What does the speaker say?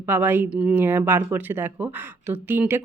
বাবাই বার করছে দেখো। তো তিনটে।